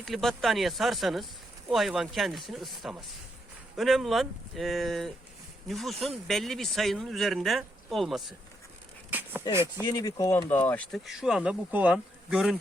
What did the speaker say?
Battaniye sarsanız o hayvan kendisini ısıtamaz. Önemli olan nüfusun belli bir sayının üzerinde olması. Evet, yeni bir kovan daha açtık. Şu anda bu kovan görüntü.